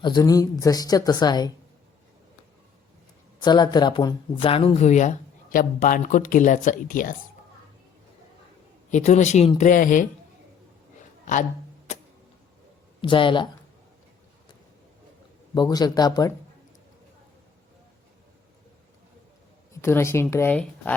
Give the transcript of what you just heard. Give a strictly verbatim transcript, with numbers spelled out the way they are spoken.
अजूनही जशीच्या तसं आहे. चला तर आपण जाणून घेऊया या बाणकोट किल्ल्याचा इतिहास. इथून अशी एंट्री आहे आत जायला, बघू शकता आपण. इथून अशी एंट्री आहे.